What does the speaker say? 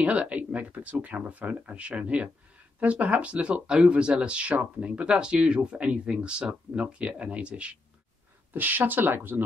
Other 8 megapixel camera phone as shown here. There's perhaps a little overzealous sharpening, but that's usual for anything sub Nokia N8-ish. The shutter lag was annoying.